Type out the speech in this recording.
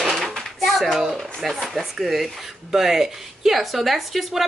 So that's good. But yeah, so that's just what I've